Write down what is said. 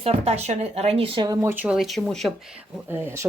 Сорта, що раніше вимочували, чому, щоб